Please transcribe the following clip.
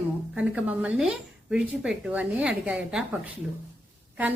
కనుక మమ్మల్ని విడిచిపెట్టు అని అడిగాయట పక్షులు. కానీ.